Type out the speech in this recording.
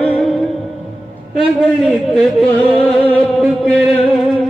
अगणित पाप करा।